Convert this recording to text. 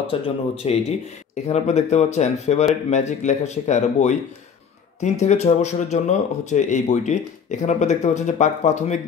বাচ্চার জন্য হচ্ছে এটি। এখানে আপনারা দেখতে পাচ্ছেন ফেভারিট ম্যাজিক লেখা শেখার বই, 3 থেকে 6 বছরের জন্য হচ্ছে এই বইটি। এখানে আপনারা দেখতে পাচ্ছেন যে প্রাথমিক।